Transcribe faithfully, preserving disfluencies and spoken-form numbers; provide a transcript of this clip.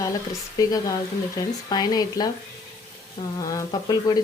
చాలా క్రిస్పీగా కాలుతుంది ఫ్రెండ్స్. పైన ఇట్లా పప్పుల పొడి.